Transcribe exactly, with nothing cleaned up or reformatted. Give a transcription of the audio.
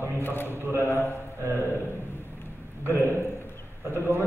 Tą infrastrukturę gry. Dlatego my